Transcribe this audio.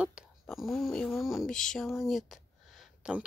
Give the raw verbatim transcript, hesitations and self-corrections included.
По-моему, я вам обещала. Нет. Там.